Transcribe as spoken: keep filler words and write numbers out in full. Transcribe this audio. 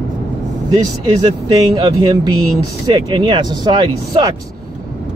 This is a thing of him being sick. And yeah, society sucks.